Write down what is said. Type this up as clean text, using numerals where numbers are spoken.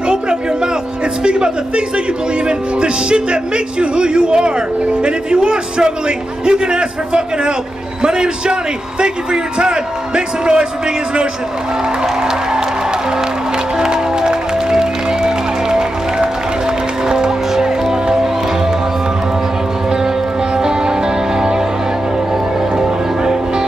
Open up your mouth and speak about the things that you believe in, the shit that makes you who you are. And if you are struggling, you can ask for fucking help. My name is Johnny. Thank you for your time. Make some noise for Being Is an Ocean.